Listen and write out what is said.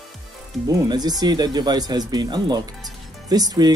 Boom, as you see, the device has been unlocked. This tweak